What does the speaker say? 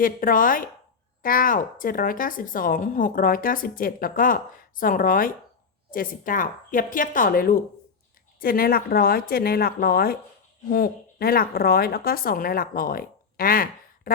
709 792 697 แล้วก็ 279 เปรียบเทียบต่อเลยลูก 7 ในหลักร้อย 7 ในหลักร้อย 6 ในหลักร้อย แล้วก็ 2 ในหลักร้อย